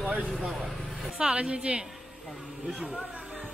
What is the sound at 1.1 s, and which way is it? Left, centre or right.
Speech, right.